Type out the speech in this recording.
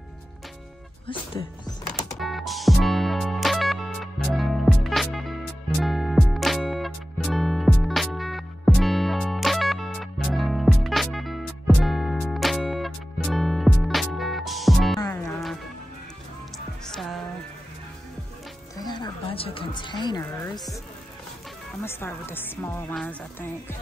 What's this? All right, y'all. So they got a bunch of containers. I'm gonna start with the small ones, I think.